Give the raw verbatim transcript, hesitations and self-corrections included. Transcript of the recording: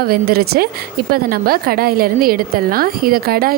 வெந்துருச்சு. இப்போ அதை நம்ம கடாயிலேருந்து எடுத்துடலாம். இதை கடாய்.